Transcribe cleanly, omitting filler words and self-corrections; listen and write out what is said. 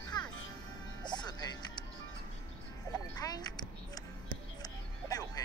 Pass。 4胚。 5胚。 6胚。